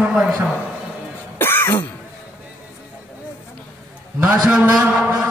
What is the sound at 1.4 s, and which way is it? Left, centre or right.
Throat clearing, left.